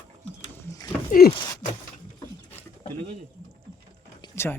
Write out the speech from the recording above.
এই চলে গেছে।